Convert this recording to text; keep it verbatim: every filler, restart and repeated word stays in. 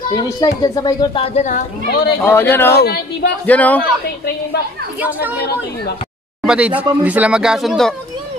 Finish line dyan sa may korta dyan ha. Oh, dyan oh. Dyan oh. Training box. Kapatid, hindi sila magkasundo.